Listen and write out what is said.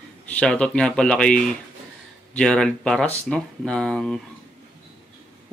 Shoutout nga pala kay Gerald Paras, no, ng